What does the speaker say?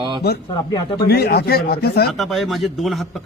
बर. सर, आपली हातापाय तुम्ही आके साहेब. हातापाय माझे दोन हात.